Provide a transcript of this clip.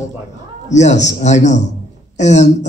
Yes, I know. And